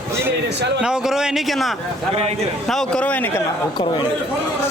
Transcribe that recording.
నా ఒకరు ఎన్నికన్నా, నా ఒక్కరు ఎన్నికన్నా, ఒక్కరు.